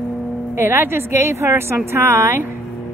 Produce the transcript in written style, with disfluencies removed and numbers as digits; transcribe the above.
And I just gave her some time.